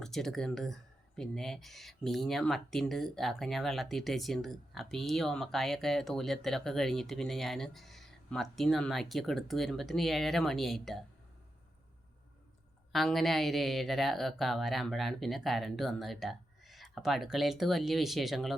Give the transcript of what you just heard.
മുറിച്ചെടുക്കുന്നുണ്ട്. പിന്നെ മീൻ ഞാൻ മത്തിയുണ്ട്, അതൊക്കെ ഞാൻ വെള്ളത്തിയിട്ട് വെച്ചിട്ടുണ്ട്. അപ്പോൾ ഈ ഓമക്കായൊക്കെ തോലെത്തലൊക്കെ കഴിഞ്ഞിട്ട് പിന്നെ ഞാൻ മത്തി നന്നാക്കിയൊക്കെ എടുത്ത് വരുമ്പോഴത്തേന് 7:30 മണിയായിട്ടാണ്. അങ്ങനെ ഒരു 7:30 ഒക്കെ ആവാറാകുമ്പോഴാണ് പിന്നെ കറണ്ട് വന്നത് കേട്ടോ. അപ്പോൾ അടുക്കളയിലത്തെ വലിയ വിശേഷങ്ങളൊന്നും.